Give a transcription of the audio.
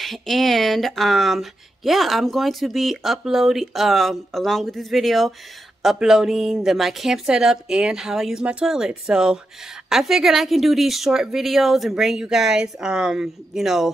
And yeah, I'm going to be uploading, along with this video, uploading my camp setup and how I use my toilet. So I figured I can do these short videos and bring you guys, you know,